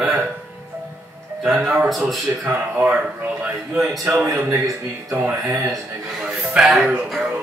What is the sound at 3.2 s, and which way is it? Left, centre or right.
Speech, centre.